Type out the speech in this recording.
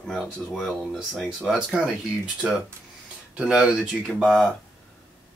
Mounts as well on this thing. So that's kind of huge to know that you can buy.